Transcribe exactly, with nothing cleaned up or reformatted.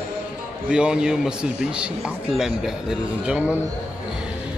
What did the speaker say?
The all-new Mitsubishi Outlander, ladies and gentlemen.